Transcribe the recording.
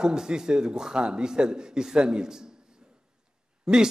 Deg uxxam, di tfamilt. Mi.